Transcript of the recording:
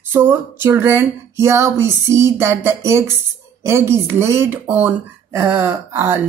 So children, here we see that the egg is laid on a